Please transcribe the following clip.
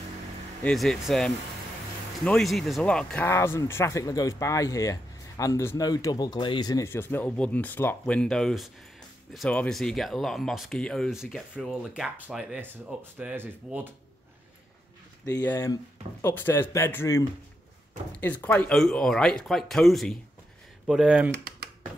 Is it's noisy. There's a lot of cars and traffic that goes by here, and there's no double glazing. It's just little wooden slot windows. So obviously you get a lot of mosquitoes. You get through all the gaps like this. Upstairs is wood. The upstairs bedroom is quite all right. It's quite cozy, but.